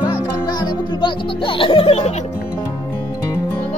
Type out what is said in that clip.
Mbak, cepet Mbak, naik mobil Mbak, cepet Mbak.